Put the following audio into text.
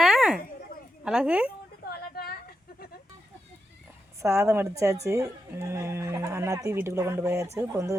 அழகு சாதம் அடித்தாச்சு. அண்ணாத்தி வீட்டுக்குள்ளே கொண்டு போயாச்சு. இப்போ வந்து.